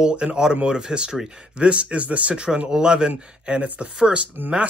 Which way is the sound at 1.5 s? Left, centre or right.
Right.